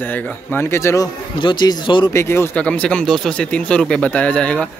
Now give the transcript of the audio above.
जाएगा। मान के चलो जो चीज़ 100 रुपये की है उसका कम से कम 200 से 300 रुपये बताया जाएगा।